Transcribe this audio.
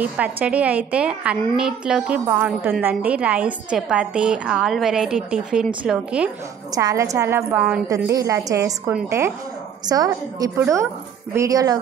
ఈ పచ్చడి అయితే అన్నిట్లోకి బాగుంటుందండి. Rice, chapati, all variety టిఫిన్స్లోకి చాలా చాలా బాగుంటుంది ఇలా చేసుకుంటే. సో ఇప్పుడు వీడియోలో.